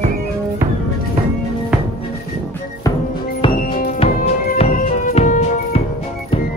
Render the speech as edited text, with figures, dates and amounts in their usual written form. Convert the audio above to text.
(no speech)